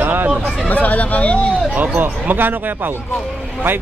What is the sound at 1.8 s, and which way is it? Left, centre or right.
Speech, right.